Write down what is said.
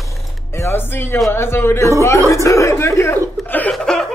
And I seen your ass over there vibing to it, nigga.